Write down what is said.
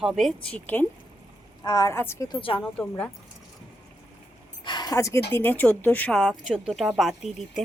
হবে চিকেন। আর আজকে তো জানো তোমরা, আজকের দিনে 14 শাক 14টা বাতি দিতে।